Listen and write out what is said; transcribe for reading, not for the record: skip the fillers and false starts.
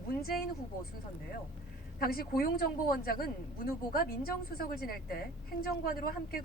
문재인 후보 순서인데요. 당시 고용정보원장은 문 후보가 민정수석을 지낼 때 행정관으로 함께